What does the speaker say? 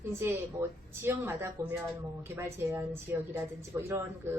이제 뭐 지역마다 보면 뭐 개발 제한 지역이라든지 뭐 이런 그